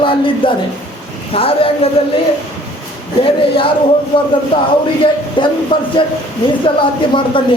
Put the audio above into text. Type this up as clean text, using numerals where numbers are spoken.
ಅಲ್ಲಿದ್ದಾರೆ. ಕಾರ್ಯಾಂಗದಲ್ಲಿ ಬೇರೆ ಯಾರು ಹೋಗಬಾರ್ದಂತ ಅವರಿಗೆ 10% ಮೀಸಲಾತಿ ಮಾಡ್ಕೊಂಡು.